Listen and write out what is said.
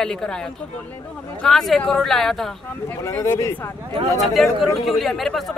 लेकर आया था? कहाँ से 1 करोड़ लाया था? तो मुझसे 1.5 करोड़ क्यों लिया? मेरे पास तो।